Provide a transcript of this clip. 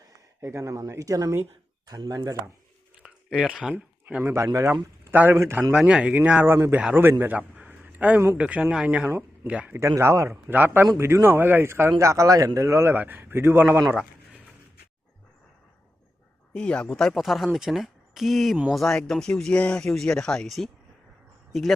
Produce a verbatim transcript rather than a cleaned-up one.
সেইকাৰণে মানে এতিয়া আমি ধান বান্ধিব যাম। এই ধান আমি বান্ধিব যাম, তাৰে পিছত ধান বান্ধি আহি কিনে আৰু আমি বেহাৰো বান্ধিব যাম। এই মোক দেখছা নে আইনাখনত? দিয়া, এতিয়া যাওঁ আৰু। যাৱাৰ টাইমত ভিডিঅ' নহয় গাইজ, কাৰণ কি আকালাই হেণ্ডেল ল'লে ভাই ভিডিঅ' বনাব নোৱাৰা। ইয়া গোটাই পথাৰখন দেখিছেনে? কি মজা, একদম সেউজীয়া সেউজীয়া দেখা হৈ গৈছে। এইগিলা।